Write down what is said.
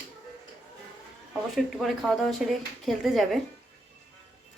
অবশ্য একটু পরে খাওয়া দাওয়া সেরে খেলতে যাবে।